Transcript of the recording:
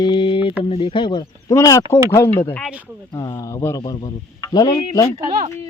તમને દેખાય? બરાબર, તો મને આખો ઉખાડીને બતાય. આ રીતે. હા, બરોબર બરોબર. લે લે લે. લો.